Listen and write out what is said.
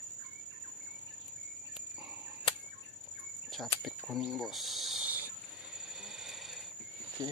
Capit kuning bos. Oke.